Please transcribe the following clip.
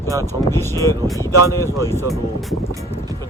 그냥 정지 시에도 2단에서 있어도.